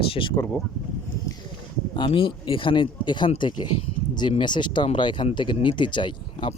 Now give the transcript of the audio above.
শেষ করব। আমি এখান থেকে যে মেসেজটা আমরা এখান থেকে নিতে চাই।